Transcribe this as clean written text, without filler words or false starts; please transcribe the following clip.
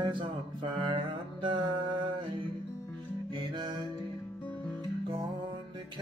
On fire, I'm dying. Ain't I gone to